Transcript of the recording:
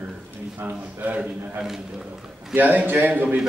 Or any time like that, or do you have any idea about that? Yeah, I think James will be